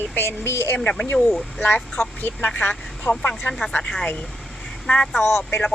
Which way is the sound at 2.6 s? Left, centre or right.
Left.